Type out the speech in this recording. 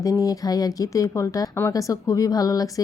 নিয়ে খাই আর কি। তো এই ফলটা আমার কাছে খুবই ভালো লাগছে।